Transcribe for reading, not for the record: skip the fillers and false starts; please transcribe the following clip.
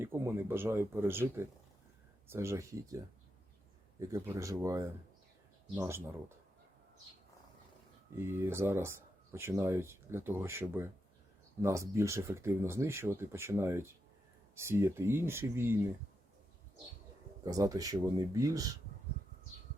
Нікому не бажаю пережити це жахіття, яке переживає наш народ. І зараз починають для того, щоб нас більш ефективно знищувати, починають сіяти інші війни, казати, що вони більш.